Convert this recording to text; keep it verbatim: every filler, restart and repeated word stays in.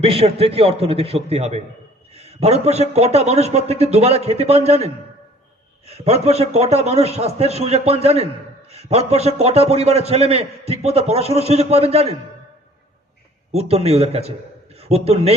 বিশ্বের তৃতীয় অর্থনৈতিক শক্তি হবে। ভারতবর্ষে কটা মানুষ প্রত্যেকদিন দুবেলা খেতে পান জানেন? ভারতবর্ষে কটা মানুষ স্বাস্থ্যের সুযোগ পান জানেন? ভারতবর্ষে কটা পরিবারের ছেলে মেয়ে ঠিকমতো পড়াশোনার সুযোগ পাবেন জানেন? উত্তর নেই ওদের কাছে, উত্তর নেই।